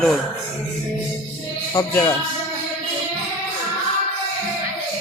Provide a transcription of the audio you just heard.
দোল সব জায়গায়।